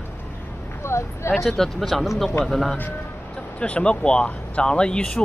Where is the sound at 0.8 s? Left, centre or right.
Left.